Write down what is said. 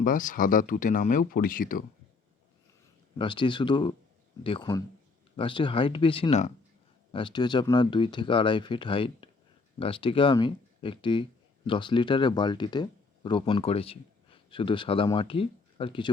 বা সাদা তুতে নামেও পরিচিত। গাছটি শুধু দেখুন, গাছটির হাইট বেশি না, গাছটি হচ্ছে আপনার 2 থেকে 2.5 ফিট হাইট। গাছটিকে আমি একটি 10 লিটারের বালতিতে রোপণ করেছি, শুধু সাদা মাটি আর কিছু।